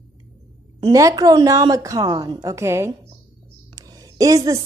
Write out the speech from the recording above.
Necronomicon, okay, is the